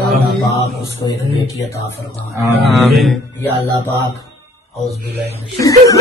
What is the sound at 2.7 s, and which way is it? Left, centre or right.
Snicker, centre.